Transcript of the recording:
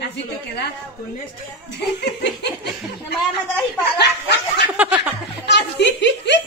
Así te quedas con esto. No me voy a mandar así para la... Así.